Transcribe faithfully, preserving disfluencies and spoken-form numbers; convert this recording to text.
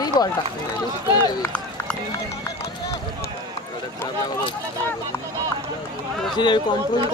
বলটা। কম্প্রোমাইজ।